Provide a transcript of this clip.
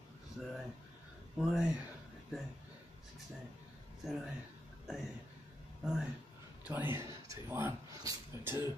13, 14, 15, 16, 17, 18, 19, 20, 21, 22.